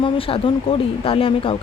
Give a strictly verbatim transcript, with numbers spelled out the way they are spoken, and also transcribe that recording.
আমি সাধন করি, তাহলে আমি কাউকে।